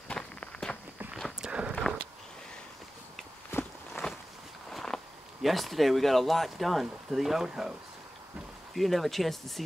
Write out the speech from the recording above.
Yesterday we got a lot done to the outhouse. If you didn't have a chance to see